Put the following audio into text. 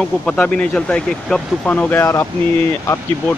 को पता भी नहीं चलता है कि कब तूफान हो गया और आपकी बोट।